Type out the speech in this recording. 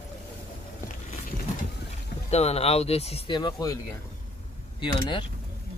Bitta mana audio sistema qo'yilgan. Pioneer.